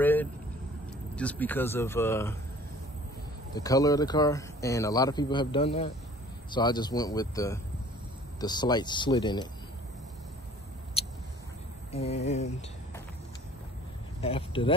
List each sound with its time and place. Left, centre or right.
0.0 s vehicle: centre
1.1 s speech: centre
3.5 s speech: centre
11.0 s a sound: centre
14.2 s speech: centre